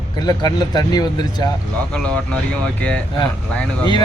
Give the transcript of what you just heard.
இல்லை கண்ணில் தண்ணி வந்துருச்சா? லோக்கலில் ஓட்டின வரைக்கும் ஓகே. லைனுக்கு. நீ.